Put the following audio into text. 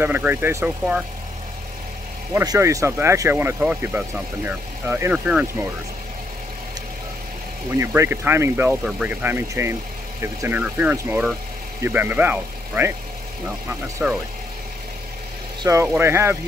Having a great day so far. I want to show you something. Actually, I want to talk to you about something here. Interference motors. When you break a timing belt or break a timing chain, if it's an interference motor, you bend the valve, right? No, not necessarily. So what I have